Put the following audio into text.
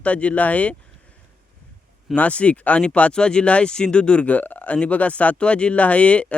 जिल्हा आहे नाशिक आणि पाचवा जिल्हा आहे सिंधुदुर्ग आणि बघा सातवा जिल्हा आहे.